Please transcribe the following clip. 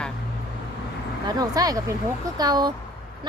บาดน้องชายก็เป็นหกคือเก่า